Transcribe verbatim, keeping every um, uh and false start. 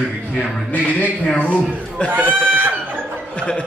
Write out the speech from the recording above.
Camera, nigga, that camera. Ooh.